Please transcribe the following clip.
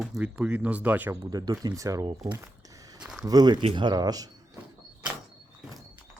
Відповідно, здача буде до кінця року. Великий гараж.